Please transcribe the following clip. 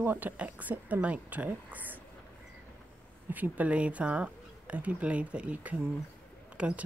Want to exit the matrix, if you believe that, if you believe that you can go to